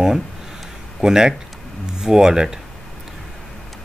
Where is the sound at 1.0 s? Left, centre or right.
Centre.